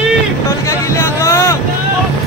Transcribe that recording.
Tol kay gila ko.